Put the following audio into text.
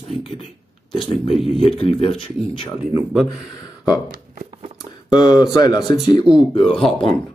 Տեսնենք էլի, տեսնենք մեր երկրի վերջը ինչ ա լինում, բան, հա։ Սա էլ ասեցի ու հա, բան։